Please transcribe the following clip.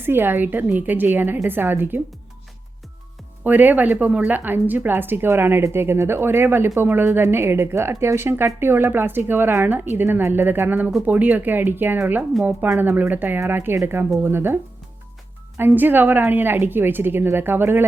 Easy ആയിട്ട് നീക്കം ചെയ്യാനായിട്ട് സാധിക്കും. ഒരേ വലുപ്പമുള്ള 5 പ്ലാസ്റ്റിക് കവറാണ് എടുത്തേക്കുന്നത്. ഒരേ വലുപ്പമുള്ളത് തന്നെ എടുക്കുക. അത്യാവശ്യം കട്ടിയുള്ള പ്ലാസ്റ്റിക് കവറാണ് ഇതിന് നല്ലത്. കാരണം നമുക്ക് പൊടിയൊക്കെ അടിക്കാനുള്ള മോപ്പാണ് നമ്മളിവിടെ തയ്യാറാക്കി എടുക്കാൻ പോകുന്നത്. 5 കവറാണ് ഞാൻ അടുക്കി വെച്ചിരിക്കുന്നത്. കവറുകൾ.